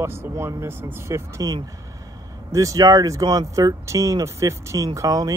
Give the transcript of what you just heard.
Plus the one missing is 15. This yard has gone 13 of 15 colonies.